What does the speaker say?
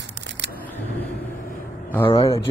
All right, I